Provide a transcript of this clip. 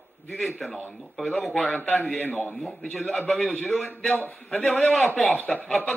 Diventa nonno, perché dopo 40 anni è nonno, dice al bambino, dice, andiamo alla posta a pagare.